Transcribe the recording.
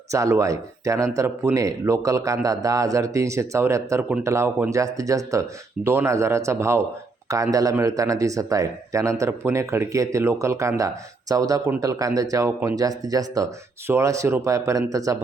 चालू आहे. त्यानंतर पुणे लोकल कांदा 10,374 क्विंटल आवक होऊन जास्तीत जास्त 2000चा भाव कांद्याला मिळताना दिसत आहे. त्यानंतर पुणे खडकी येथे लोकल कांदा 14 क्विंटल कांद्याची आवक होऊन जास्तीत जास्त 1600 रुपयापर्यंतचा.